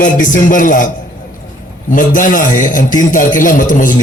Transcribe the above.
डिसेंबरला मतदान आहे आणि 3 तारखेला मतमोजणी.